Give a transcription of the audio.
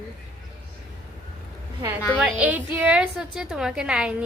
হ্যাঁ, তোমার 8 ইয়ার্স হচ্ছে তোমাকে 9।